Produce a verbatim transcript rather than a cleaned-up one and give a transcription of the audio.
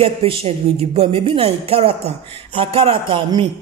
Get patient with the boy. Maybe na him character, her character me.